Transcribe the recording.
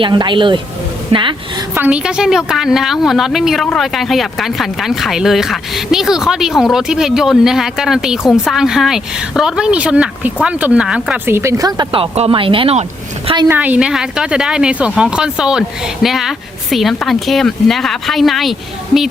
อย่างใดเลยนะฝั่งนี้ก็เช่นเดียวกันนะคะ หัวน็อตไม่มีร่องรอยการขยับการขันการไขเลยค่ะ นี่คือข้อดีของรถที่เพชรยนต์นะคะการันตีโครงสร้างให้ รถไม่มีชนหนักพลิกคว่ำจมน้ำกลับสีเป็นเครื่องตัดต่อกอใหม่แน่นอน ภายในนะคะก็จะได้ในส่วนของคอนโซลนะคะสีน้ำตาลเข้มนะคะ ภายในมี